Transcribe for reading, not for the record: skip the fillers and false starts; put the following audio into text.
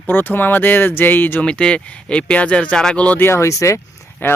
প্রথম আমাদের যেই জমিতে এই পেঁয়াজের চারাগুলো দেওয়া হয়েছে,